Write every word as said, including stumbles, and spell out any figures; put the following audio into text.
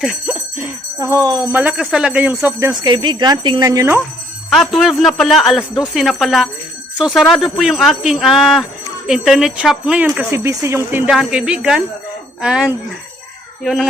Oh, malakas talaga yung soft drinks, kaibigan. Tingnan nyo, no? Ah, twelve na pala, alas dose na pala. So, sarado po yung aking ah, internet shop ngayon kasi busy yung tindahan, kaibigan. And, yun na.